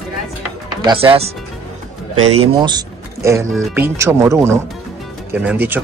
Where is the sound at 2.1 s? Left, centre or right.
Right.